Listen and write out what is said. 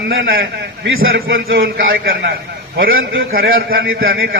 नाही, मी सरपंच होऊन काय करणार? परंतु खऱ्या अर्थाने त्याने.